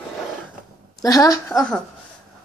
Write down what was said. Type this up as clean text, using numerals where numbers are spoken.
Aha.